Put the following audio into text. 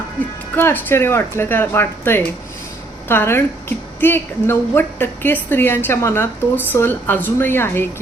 इतकं आश्चर्य वाटलं का वाटतंय, कारण कित्येक 90% स्त्रियांच्या मनात तो सल अजूनही आहे की.